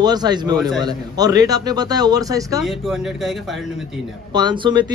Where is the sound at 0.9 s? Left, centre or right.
Centre.